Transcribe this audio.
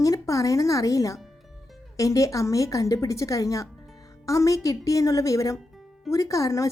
ഇങ്ങനെ പറയണമെന്നറിയില്ല. എന്റെ അമ്മയെ കണ്ടുപിടിച്ച് കഴിഞ്ഞാൽ അമ്മയെ കിട്ടിയെന്നുള്ള വിവരം ഒരു കാരണവശാലും.